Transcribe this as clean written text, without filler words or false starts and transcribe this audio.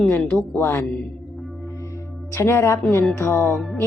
เงินทุกวัน ฉันได้รับเงินทอง